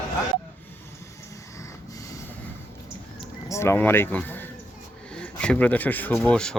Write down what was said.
আসসালামু আলাইকুম সুপ্রিয় দর্শক, শুভ।